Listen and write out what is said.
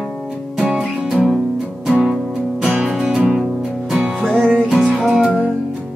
When it gets hard.